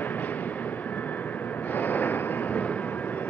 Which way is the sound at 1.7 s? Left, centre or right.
Left.